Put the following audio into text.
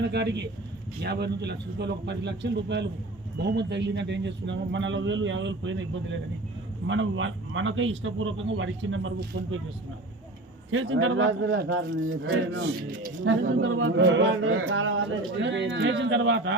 కాడికి 50 నుంచి 1,00,000 రూపాయలు, ఒక 10 లక్షల రూపాయలు బహుమతి తగిలిందంటే ఏం చేస్తున్నాము? మన 40,000 50,000 పోయినా ఇబ్బంది లేదని మనం మనకే ఇష్టపూర్వకంగా వాడు ఇచ్చిన నెంబర్కు ఫోన్పే చేస్తున్నాం. చేసిన తర్వాత.